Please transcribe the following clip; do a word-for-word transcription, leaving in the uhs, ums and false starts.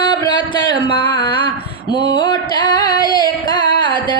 વ્રતમાં મોટા એકાદ.